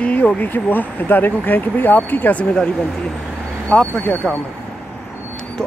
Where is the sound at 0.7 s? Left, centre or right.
Left.